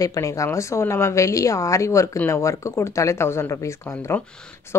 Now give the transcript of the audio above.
பண்ணியிருக்காங்க. ஸோ நம்ம வெளியே ஆரி ஒர்க் இந்த ஒர்க்கு கொடுத்தாலே 1000 ருபீஸ்க்கு வந்துடும். ஸோ.